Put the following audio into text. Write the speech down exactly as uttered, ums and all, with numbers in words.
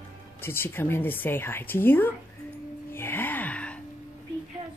Did she come in to say hi to you? Yeah. Because.